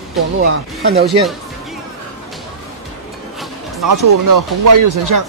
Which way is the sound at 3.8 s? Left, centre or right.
Right.